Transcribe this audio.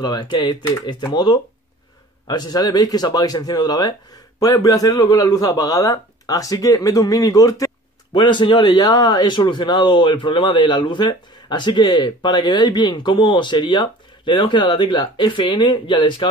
Otra vez, que es este modo. A ver si sale, veis que se apaga y se enciende otra vez. Pues voy a hacerlo con la luz apagada. Así que meto un mini corte. Bueno, señores, ya he solucionado el problema de las luces. Así que para que veáis bien cómo sería, le tenemos que dar a la tecla FN y al escape.